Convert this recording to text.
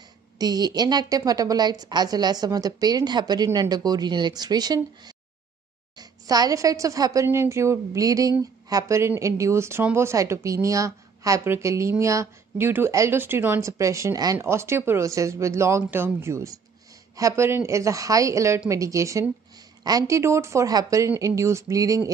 The inactive metabolites as well as some of the parent heparin undergo renal excretion. Side effects of heparin include bleeding, heparin-induced thrombocytopenia, hyperkalemia due to aldosterone suppression, and osteoporosis with long-term use. Heparin is a high alert medication. Antidote for heparin-induced bleeding